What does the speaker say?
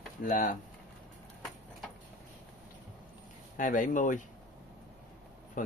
Là 270 phần.